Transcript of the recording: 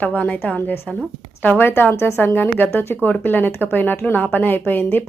Stove on చేశాను. Stove అయితే on చేశాను కానీ గద్దొచ్చి కోడిపిల్లని ఎత్తుకపోయినట్లు నా పని అయిపోయింది.